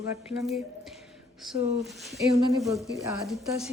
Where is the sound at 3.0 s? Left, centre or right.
Centre.